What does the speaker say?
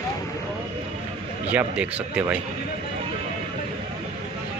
ये आप देख सकते हैं भाई।